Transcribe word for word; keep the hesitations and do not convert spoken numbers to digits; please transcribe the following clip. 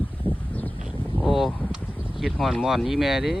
โอ้ คิดฮอนม่อนนี่แม่เด้